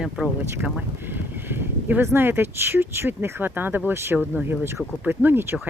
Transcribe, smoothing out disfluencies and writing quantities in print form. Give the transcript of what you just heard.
Проволочками. І ви знаєте, чуть-чуть не хватало, треба було ще одну гілочку купити. Ну нічого.